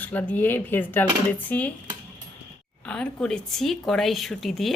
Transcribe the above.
মশলা দিয়ে ভেজ ডাল করেছি, আর করেছি কড়াইশুঁটি দিয়ে।